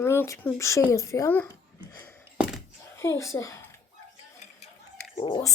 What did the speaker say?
Bir şey yazıyor ama. Neyse. O.